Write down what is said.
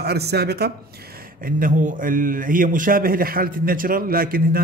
السابقة، انه هي مشابهة لحاله ال natural، لكن هنا.